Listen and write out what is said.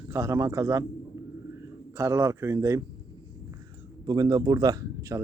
Kahramankazan Karalar Köyü'ndeyim. Bugün de burada çalışıyorum.